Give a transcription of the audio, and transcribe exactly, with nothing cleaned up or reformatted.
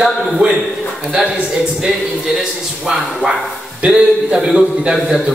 Determine when. And that is explained in Genesis one one. De ita biligo fi kitabu ta.